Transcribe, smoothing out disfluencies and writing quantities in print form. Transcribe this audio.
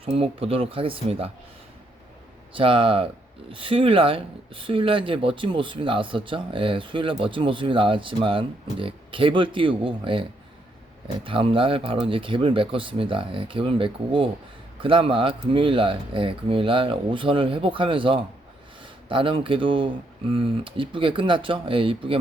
종목 보도록 하겠습니다. 자, 수요일날 이제 멋진 모습이 나왔었죠. 예, 수요일날 멋진 모습이 나왔지만 이제 갭을 띄우고, 다음날 바로 이제 갭을 메꿨습니다. 예, 갭을 메꾸고 그나마 금요일날 5선을 회복하면서 나름 그래도 이쁘게 끝났죠. 예, 이쁘게.